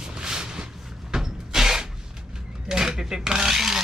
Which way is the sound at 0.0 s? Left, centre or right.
Centre.